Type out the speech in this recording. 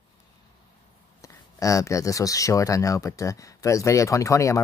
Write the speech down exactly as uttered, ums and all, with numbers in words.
Uh, yeah, this was short, I know, but uh, first video twenty twenty, am I